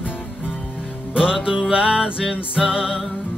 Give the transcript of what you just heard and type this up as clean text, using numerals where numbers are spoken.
But the rising sun.